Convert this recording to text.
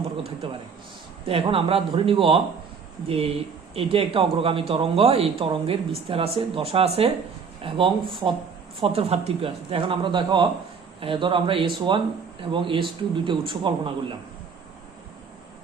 সম্পর্ক থাকতে পারে। তো এখন আমরা ধরে নিব যে এটা একটা অগ্রগামী তরঙ্গ, এই তরঙ্গের বিস্তার আছে, দশা আছে এবং পথের পার্থক্য আছে। তো এখন আমরা দেখো, ধরো আমরা S1 এবং S2 দুটো উৎস কল্পনা করলাম।